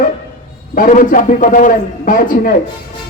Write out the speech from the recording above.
বাইরে বলছি আপনি কথা বলেন, ভাই চিনে।